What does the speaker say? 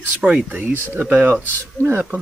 Sprayed these about